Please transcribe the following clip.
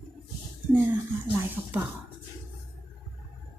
เนี่ยนะคะลายกระเป๋า